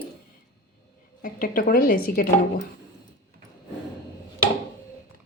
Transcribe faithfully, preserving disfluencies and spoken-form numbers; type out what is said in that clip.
একটা একটা করে লেচি কেটে নেব।